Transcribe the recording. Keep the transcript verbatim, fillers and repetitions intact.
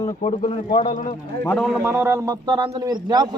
కొడుకులను, కోడలను, మనవలను, మనవరాలు మొత్తాన్ని అందరినీ మీరు జ్ఞాపకం.